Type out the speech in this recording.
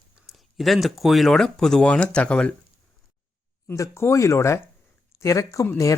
இதான் இந்த கோயிலோட பொதுவான தகவல். இந்த கோயிலோட திறக்கும் நேரம்.